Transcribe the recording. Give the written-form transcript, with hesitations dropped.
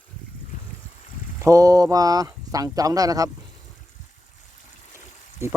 โทรมาสั่งจองได้นะครับ อีก